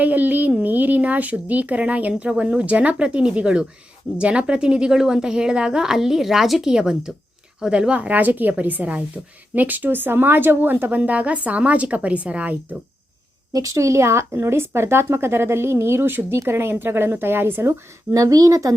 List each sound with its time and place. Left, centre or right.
0.0 s a woman's voice: right
13.5 s speech: right
18.1 s a child's voice: right